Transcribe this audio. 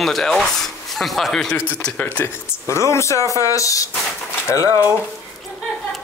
111. Maar u doet de deur dicht. Room service. Hello.